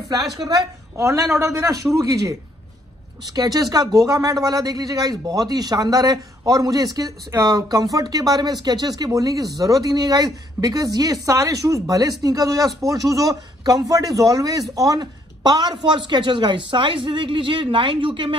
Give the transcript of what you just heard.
Flash कर रहा है, ऑनलाइन ऑर्डर देना शुरू कीजिए। स्केचर्स का गोगा मैट वाला देख लीजिए गाइस, बहुत ही शानदार है। और मुझे इसके कंफर्ट के बारे में स्केचर्स के बोलने की जरूरत ही नहीं है गाइस, because ये सारे शूज भले स्नीकर्स हो या स्पोर्ट्स शूज हो, comfort is always on par for Skechers guys. Size देख लीजिए 9 UK में।